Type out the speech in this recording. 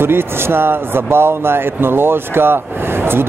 Turistična, zabavna, etnološka, zgodovinska.